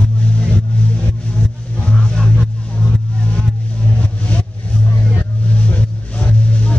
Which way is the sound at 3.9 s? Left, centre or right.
Left.